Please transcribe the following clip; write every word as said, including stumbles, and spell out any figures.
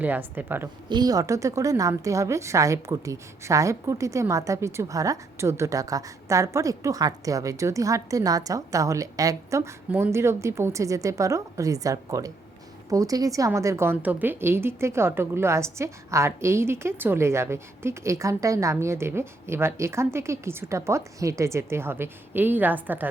আসতে পারো। এই অটোতে করে নামতে হবে সাহেবকুঠি। সাহেবকুঠিতে মাথাপিছু ভাড়া চোদ্দো টাকা। তারপর একটু হাঁটতে হবে। যদি হাঁটতে না চাও তাহলে একদম মন্দির অবধি পৌঁছে যেতে পারো রিজার্ভ করে। পৌঁছে গেছি আমাদের গন্তব্যে। এই দিক থেকে অটোগুলো আসছে আর এই দিকে চলে যাবে, ঠিক এখানটায় নামিয়ে দেবে। এবার এখান থেকে কিছুটা পথ হেঁটে যেতে হবে এই রাস্তাটা।